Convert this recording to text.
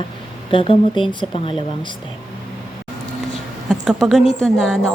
Gagamutin sa pangalawang step. At kapag ganito na, na